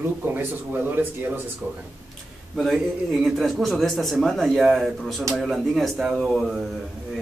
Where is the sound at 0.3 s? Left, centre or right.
Right.